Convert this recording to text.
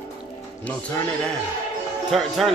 No, turn it down. Turn.